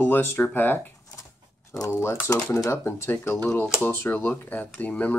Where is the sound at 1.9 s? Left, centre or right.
Left.